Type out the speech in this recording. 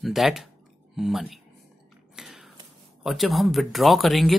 that money. और जब हम विड्रॉ करेंगे।